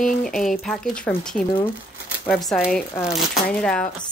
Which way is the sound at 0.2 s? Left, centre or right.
Centre.